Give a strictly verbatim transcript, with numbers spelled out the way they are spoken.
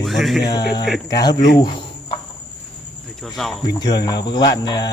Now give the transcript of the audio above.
Món uh, cá hấp lu. Bình thường là các bạn.